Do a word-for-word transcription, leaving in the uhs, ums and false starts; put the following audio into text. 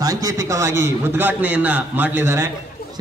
ಸಾಂಕೇತಿಕವಾಗಿ ಉದ್ಘಾಟನೆಯನ್ನ ಮಾಡಲಿದ್ದಾರೆ.